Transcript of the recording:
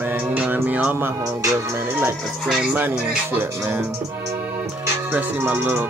Man, you know what I mean? All my homegirls, man, they like to spend money and shit, man. Especially my little